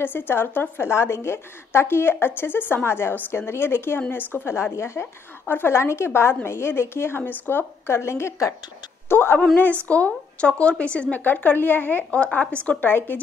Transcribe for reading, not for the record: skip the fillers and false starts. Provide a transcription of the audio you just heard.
से चारों तरफ फैला देंगे ताकि ये अच्छे से समा जाए उसके अंदर। ये देखिए हमने इसको फैला दिया है और फैलाने के बाद में ये देखिए हम इसको अब कर लेंगे कट। तो अब हमने इसको चौकोर पीसेस में कट कर लिया है और आप इसको ट्राई कीजिए।